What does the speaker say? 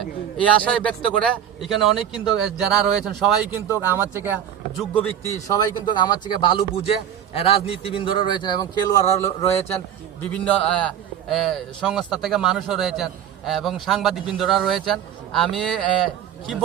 এই আশায় ব্যক্ত করে এখানে অনেক কিন্তু যারা রয়েছেন সবাই কিন্তু আমার থেকে যোগ্য ব্যক্তি, সবাই কিন্তু আমার থেকে ভালো বুঝে, রাজনীতিবিদরা রয়েছেন এবং খেলোয়াড়রা রয়েছেন, বিভিন্ন সংস্থা থেকে মানুষও রয়েছেন এবং সাংবাদিকবৃন্দরা রয়েছেন। আমি কি।